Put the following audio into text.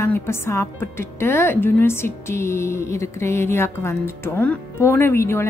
நாங்கள் இப்போ சாப்பிட்டுட்டு யூனிவர்சிட்டி இருக்கிற ஏரியாவுக்கு வந்துட்டோம். போன வீடியோவில்.